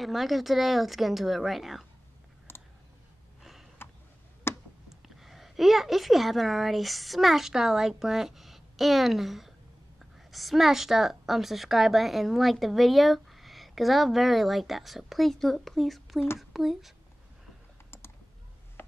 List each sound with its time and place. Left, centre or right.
0.0 s a woman's voice: centre
2.5 s clicking: left
3.8 s a sound: left
4.8 s a woman's voice: centre
18.8 s chopping: left